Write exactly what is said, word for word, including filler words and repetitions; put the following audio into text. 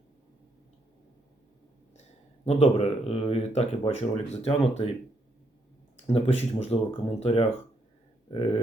Ну добре, е, і так я бачу, ролик затягнутий. Напишіть, можливо, в коментарях.